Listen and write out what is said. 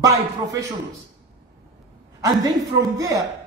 By professionals. And then from there,